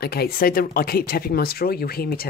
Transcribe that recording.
Okay, so I keep tapping my straw. You'll hear me tapping.